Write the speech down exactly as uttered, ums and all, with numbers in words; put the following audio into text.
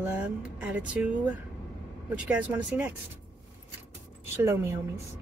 Uh, add it to what you guys want to see next. Shalom, homies.